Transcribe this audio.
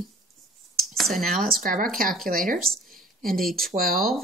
So now let's grab our calculators and do 12.